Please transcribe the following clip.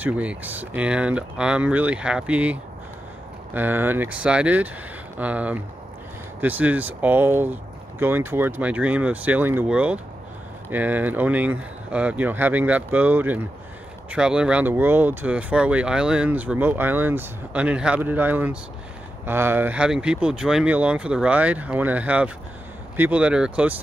2 weeks, and I'm really happy and excited. This is all going towards my dream of sailing the world and owning, having that boat and traveling around the world to faraway islands, remote islands, uninhabited islands, having people join me along for the ride. I want to have people that are close